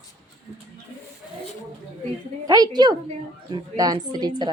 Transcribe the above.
കഴിക്കൂ. Dance teacher.